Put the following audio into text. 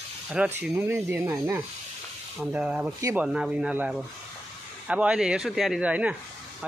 र छिर्नु पनि दिएन होइन। अन्त अब के भन्नु अब यिनीहरूलाई, अब अहिले हेर्छु त्यहाँनिर होइन।